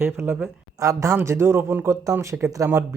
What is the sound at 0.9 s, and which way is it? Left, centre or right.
Speech, right.